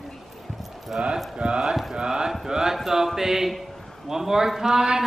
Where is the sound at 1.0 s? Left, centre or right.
Right.